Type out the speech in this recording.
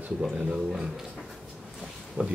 Also got another one. What do